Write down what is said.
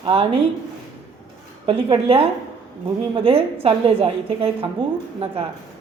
आणि पलीकडल्या भूमीमध्ये चालले जा, इथे काही थांबू नका.